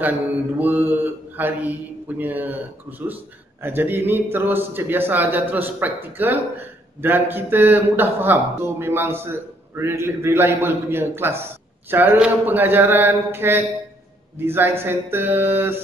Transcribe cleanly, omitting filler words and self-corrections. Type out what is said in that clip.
2 hari punya kursus. Jadi ini terus Encik biasa ajar terus praktikal dan kita mudah faham. So memang reliable punya kelas. Cara pengajaran CAD Design Center.